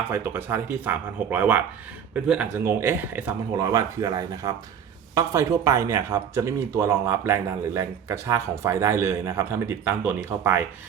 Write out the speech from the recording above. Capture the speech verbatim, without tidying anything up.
ไฟตกกระชากที่ สามพันหกร้อย วัตต์ เพื่อนๆอาจจะงง เอ๊ะ ไอ้ สามพันหกร้อย วัตต์คืออะไรนะครับ ปลั๊กไฟทั่วไปเนี่ยครับจะไม่มีตัวรองรับแรงดันหรือแรงกระชากของไฟได้เลยนะครับ ถ้าไม่ติดตั้งตัวนี้เข้าไป